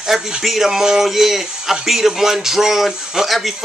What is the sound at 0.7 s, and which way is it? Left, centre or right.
Speech, centre.